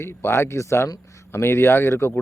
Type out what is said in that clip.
பாகிஸ்தான் அமைதியாக இருக்கக்கூடிய.